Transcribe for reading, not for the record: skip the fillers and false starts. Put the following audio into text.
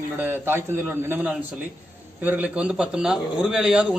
எங்களோட தாய் தந்தைகளோட நினைவு நாள்னு சொல்லி இவர்களுக்கு வந்து பார்த்தோம்னா ஒருவேளையாவது.